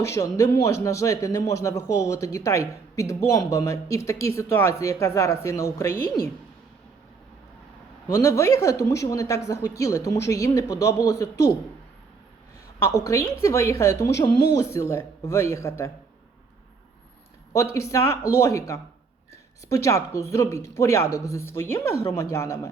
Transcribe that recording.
Що не можна жити, не можна виховувати дітей під бомбами і в такій ситуації, яка зараз є на Україні. Вони виїхали, тому що вони так захотіли, тому що їм не подобалося тут. А українці виїхали, тому що мусили виїхати. От і вся логіка. Спочатку зробіть порядок зі своїми громадянами.